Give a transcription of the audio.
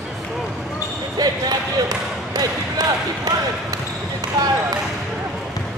Good take, Matthew. Hey, keep it up. Keep running. You're getting tired, man.